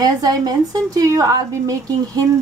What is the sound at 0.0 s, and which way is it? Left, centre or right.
Speech, right.